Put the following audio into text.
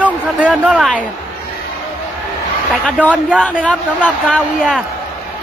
ดุ้งสะเทือนเท่าไหร่ แต่กระโดนเยอะนะครับสำหรับซาเวีย